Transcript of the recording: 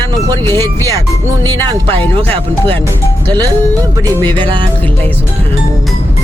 บางคนก็เฮ็ดเวียกนู่นนี่นั่นไปเนาะค่ะเพื่อนๆก็เลยบ่ได้มีเวลาขึ้นไลฟ์สดหาหมู่